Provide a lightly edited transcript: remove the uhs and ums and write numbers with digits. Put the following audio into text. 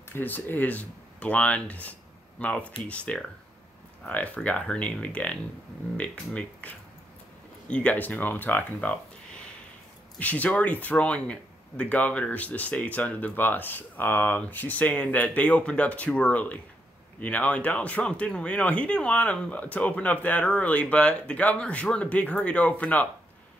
His blonde mouthpiece there. I forgot her name again. Mick, you guys know who I'm talking about. She's already throwing the governors, the states under the bus. She's saying that they opened up too early, you know, and Donald Trump didn't, you know, he didn't want them to open up that early, but the governors were in a big hurry to open up.